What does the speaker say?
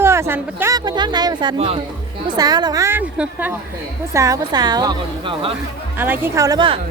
ว่าสันปจักไปทางใดว่าสัน ผู้สาวเหรอมั้ง ผู้สาวผู้สาว อะไรกินข้าวแล้วบ่?